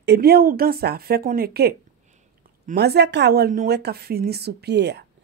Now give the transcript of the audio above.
Ebyen ougan sa fè konnen ke manzè Carole nou wè k ap fini sou pye a.